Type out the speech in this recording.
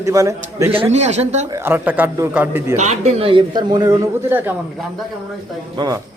দিবানে দেখে শুনিয়ে আসেন তা। আর একটা কার্ড দিয়ে কার্ড দিন না, তার মনের অনুভূতিটা কেমন, রান্না কেমন হয়েছে তাই। মামা।